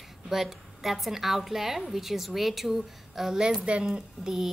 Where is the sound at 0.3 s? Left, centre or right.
Centre.